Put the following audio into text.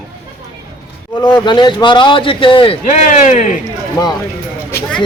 బోలో గణేష్ మహారాజ్ కే. మా.